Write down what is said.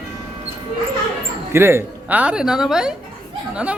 কিরে, আরে নানা ভাই, নানা।